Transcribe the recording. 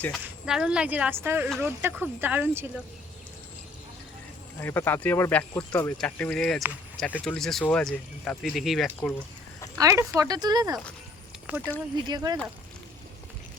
দারুণ লাগছে, রাস্তার রোডটা খুব দারুণ ছিল। এবার তাড়াতাড়ি আবার ব্যাক করতে হবে, 4টে বেজে গেছে, 4:40-এ শো আছে, তাড়াতাড়ি দেখেই ব্যাক করবো। আর একটা ফটো তুলে দাও, ফটো ভিডিও করে দাও।